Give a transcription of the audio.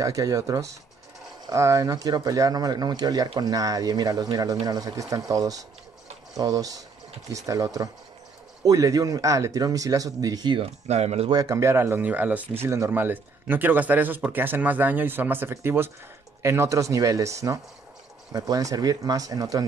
Aquí hay otros. Ay, no quiero pelear, no me quiero liar con nadie. Míralos, míralos, míralos. Aquí están todos. Todos. Aquí está el otro. Uy, le dio un... Ah, le tiró un misilazo dirigido. A ver, me los voy a cambiar a los misiles normales. No quiero gastar esos porque hacen más daño y son más efectivos en otros niveles, ¿no? Me pueden servir más en otros